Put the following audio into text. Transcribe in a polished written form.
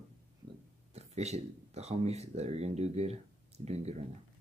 The fish, the homies that are gonna do good, they're doing good right now.